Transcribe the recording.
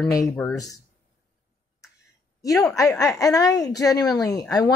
Neighbors. You don't, I genuinely, I want